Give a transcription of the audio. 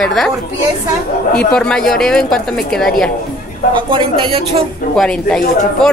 ¿Verdad? Por pieza. Y por mayoreo, ¿en cuánto me quedaría? A 48. 48 por